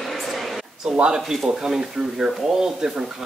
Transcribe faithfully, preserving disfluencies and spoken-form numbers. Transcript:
It's a lot of people coming through here, all different kinds.